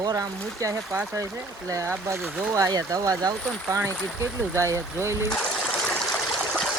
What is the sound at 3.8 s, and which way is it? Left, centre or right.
Speech, right.